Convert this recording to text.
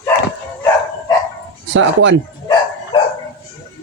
Sa akuan.